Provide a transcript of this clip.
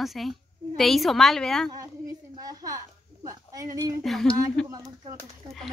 No sé. Te hizo mal, ¿verdad? Sí, me hizo mal. Ajá. Mamá, que comamos.